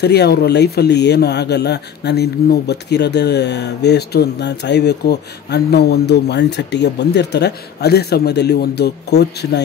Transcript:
ಸರಿ, ಅವರ ಲೈಫಲ್ಲಿ ಏನೂ ಆಗಲ್ಲ, ನಾನು ಇನ್ನೂ ಬದುಕಿರೋದೇ ವೇಸ್ಟು, ನಾನು ಸಾಯಬೇಕು ಅನ್ನೋ ಒಂದು ಮೈಂಡ್ ಸೆಟ್ಟಿಗೆ ಬಂದಿರ್ತಾರೆ. ಅದೇ ಸಮಯದಲ್ಲಿ ಒಂದು ಕೋಚ್ನ.